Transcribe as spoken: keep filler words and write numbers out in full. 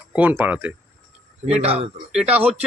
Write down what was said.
কোন পাড়াতে? এটা এটা হচ্ছে।